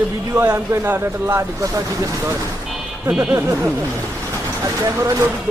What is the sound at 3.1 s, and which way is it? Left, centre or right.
Speech, centre.